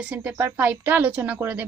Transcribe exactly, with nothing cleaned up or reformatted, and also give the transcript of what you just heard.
Question paper ফাইভটা আলোচনা করে দেব।